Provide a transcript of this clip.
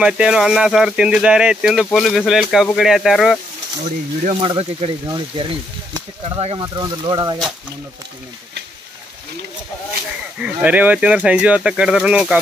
ಮತ್ತೇನು ಅನ್ನ ಸಾರು ತಿಂದಿದ್ದಾರೆ. ತಿಂದು ಫುಲ್ ಬಿಸಿಲಲ್ಲಿ ಕಬ್ಬು ಕಡಿಯತ್ತಾರು. ನೋಡಿ, ವಿಡಿಯೋ ಮಾಡ್ಬೇಕು ಈ ಕಡೆ. ನೋಡಿ ಜರ್ನಿ ಇಷ್ಟು ಕಡ್ದಾಗ ಮಾತ್ರ ಒಂದು ಲೋಡ್ ಆದಾಗ 300 ರೂಪಾಯಿ ಅಂತ. ಅರೇ ಹೊತ್ತಿಂದ್ರ ಸಂಜೆ ಹೊತ್ತ ಕಡ್ದ್ರು.